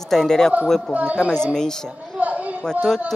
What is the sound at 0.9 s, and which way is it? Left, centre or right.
Speech, right.